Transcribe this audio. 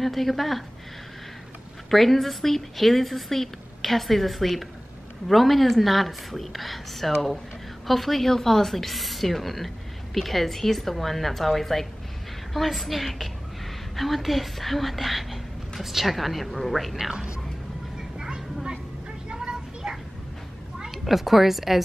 I'll take a bath. Braden's asleep, Haley's asleep, Kesley's asleep. Roman is not asleep, so hopefully he'll fall asleep soon because he's the one that's always like, I want a snack, I want this, I want that. Let's check on him right now. Of course, as